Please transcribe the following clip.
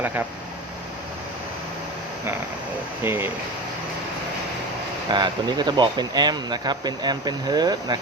แล้วครับ โอเค ตัวนี้ก็จะบอกเป็นแอมป์นะครับ เป็นแอมป์เป็นเฮิร์ตซ์นะ